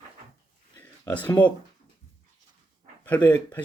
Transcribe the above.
3억 880.